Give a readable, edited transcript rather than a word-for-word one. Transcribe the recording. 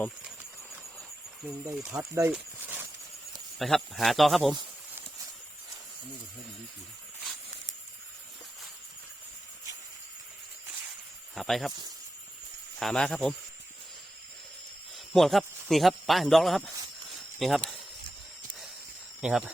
ผม นึ่งได้ผัดได้ ไปครับ หาต่อครับผม อันนี้ก็เฮ็ดดีกิน หาไปครับ หามาครับผม ม่วนครับ นี่ครับ ปะแหมดอกแล้วครับ นี่ครับ นี่ครับ